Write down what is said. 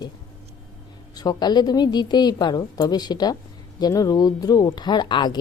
সকালে তুমি দিতেই পারো, তবে সেটা যেন রৌদ্র ওঠার আগে।